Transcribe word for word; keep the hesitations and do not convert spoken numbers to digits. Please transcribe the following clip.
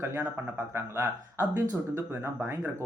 கல்யாணம் பண்ண பார்க்குறாங்களா அப்படின்னு சொல்லிட்டு வந்து பார்த்தீங்கன்னா பயங்கர.